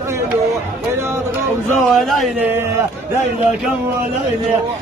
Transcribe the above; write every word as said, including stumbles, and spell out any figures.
وليلى ليلى كم وليلى.